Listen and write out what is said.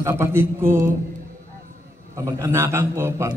Kapatid ko, kamag-anakan ko,